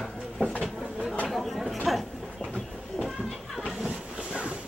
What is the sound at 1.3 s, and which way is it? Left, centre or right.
Chatter, centre.